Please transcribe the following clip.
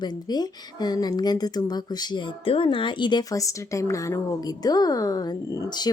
ಬಂದ್ವಿ. ನನಗಂತೂ ತುಂಬ ಖುಷಿ ಆಯಿತು. ಇದೇ ಫಸ್ಟ್ ಟೈಮ್ ನಾನು ಹೋಗಿದ್ದು.